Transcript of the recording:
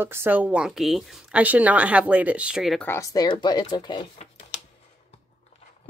Looks so wonky. I should not have laid it straight across there, but it's okay.